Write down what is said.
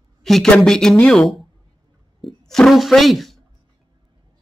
He can be in you through faith.